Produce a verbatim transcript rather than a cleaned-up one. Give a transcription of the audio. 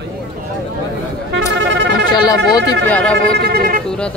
माशाअल्लाह बहुत ही प्यारा, बहुत ही खूबसूरत।